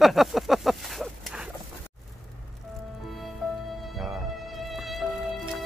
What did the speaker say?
야.